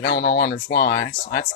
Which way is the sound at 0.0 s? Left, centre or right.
Left.